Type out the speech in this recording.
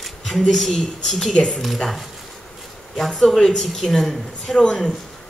반드시 지키겠습니다. 약속을 지키는 새로운